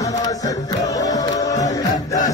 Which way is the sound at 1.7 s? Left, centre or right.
Centre.